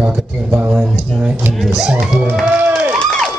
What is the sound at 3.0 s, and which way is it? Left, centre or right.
Emergency vehicle, centre.